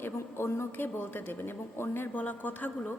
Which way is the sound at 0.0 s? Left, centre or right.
Left.